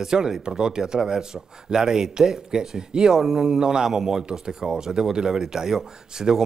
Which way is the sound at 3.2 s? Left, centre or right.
Centre.